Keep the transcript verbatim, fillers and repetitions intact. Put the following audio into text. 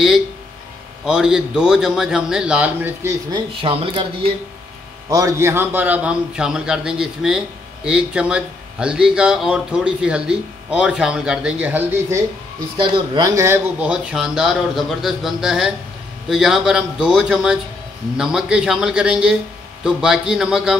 एक और ये दो चम्मच हमने लाल मिर्च के इसमें शामिल कर दिए। और यहाँ पर अब हम शामिल कर देंगे इसमें एक चम्मच हल्दी का और थोड़ी सी हल्दी और शामिल कर देंगे। हल्दी से इसका जो रंग है वो बहुत शानदार और ज़बरदस्त बनता है। तो यहाँ पर हम दो चम्मच नमक के शामिल करेंगे। तो बाकी नमक हम।